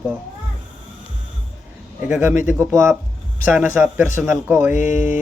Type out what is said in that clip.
Ko. Eh, gagamitin ko po sana sa personal ko. Eh,